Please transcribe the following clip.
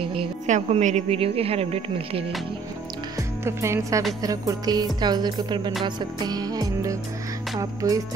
इससे आपको मेरी वीडियो की हर अपडेट मिलती रहेगी। तो फ्रेंड्स, आप इस तरह कुर्ती ट्राउज़र के ऊपर बनवा सकते हैं एंड आप इस।